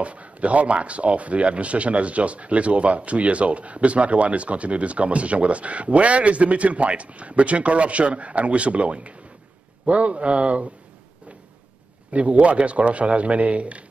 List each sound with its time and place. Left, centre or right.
0.0 s speech: right
12.1 s speech: right